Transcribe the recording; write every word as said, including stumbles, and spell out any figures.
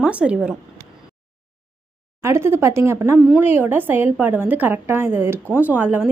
சரி வரும். அடுத்தது பார்த்திங்க அப்படின்னா மூளையோட செயல்பாடு வந்து கரெக்டாக இது இருக்கும். ஸோ அதில் வந்து.